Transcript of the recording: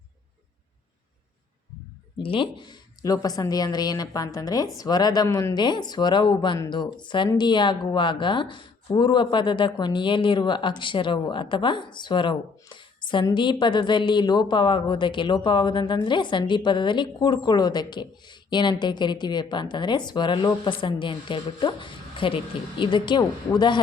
ಇಲ್ಲಿ ಲೋಪಸಂಧಿ ಅಂದರೆ ಏನಪ್ಪ ಅಂತಂದರೆ, ಸ್ವರದ ಮುಂದೆ ಸ್ವರವು ಬಂದು ಸಂಧಿಯಾಗುವಾಗ ಪೂರ್ವ ಪದದ ಕೊನೆಯಲ್ಲಿರುವ ಅಕ್ಷರವು ಅಥವಾ ಸ್ವರವು ಸಂಧಿ ಪದದಲ್ಲಿ ಲೋಪವಾಗುವುದಕ್ಕೆ, ಲೋಪವಾಗುವುದಂತಂದರೆ ಸಂಧಿ ಪದದಲ್ಲಿ ಕೂಡ್ಕೊಳ್ಳೋದಕ್ಕೆ ಏನಂತೇಳಿ ಕರಿತೀವಿಯಪ್ಪ ಅಂತಂದರೆ ಸ್ವರಲೋಪ ಸಂಧಿ ಅಂತೇಳ್ಬಿಟ್ಟು ಕರಿತೀವಿ. ಇದಕ್ಕೆ ಉದಾಹರಣೆ.